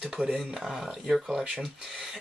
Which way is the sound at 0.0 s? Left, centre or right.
Centre.